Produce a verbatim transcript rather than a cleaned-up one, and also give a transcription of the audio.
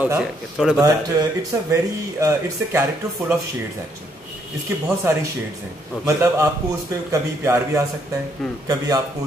Okay, okay, थोड़ा बता But it's a very it's a character full of shades actually. इसके बहुत सारे शेड्स हैं। Okay. मतलब आपको उस पर कभी प्यार भी आ सकता है, कभी आपको।